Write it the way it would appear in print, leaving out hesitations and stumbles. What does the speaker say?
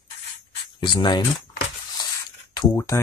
is 9. 2 times